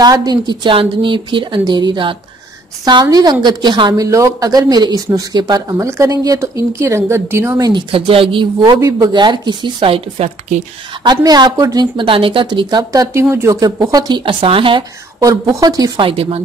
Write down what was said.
4 दिन की चांदनी फिर अंधेरी रात। सांवली रंगत के हामिल लोग अगर मेरे इस नुस्खे पर अमल करेंगे तो इनकी रंगत दिनों में निखर जाएगी, वो भी बगैर किसी साइड इफेक्ट के। अब मैं आपको ड्रिंक बनाने का तरीका बताती हूँ जो कि बहुत ही आसान है और बहुत ही फायदेमंद।